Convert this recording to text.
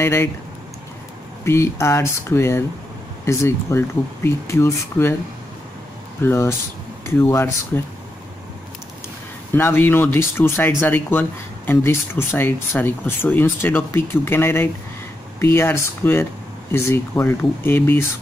I write PR square is equal to PQ square plus QR square. Now we know these two sides are equal and these two sides are equal. So instead of PQ, can I write PR square is equal to AB?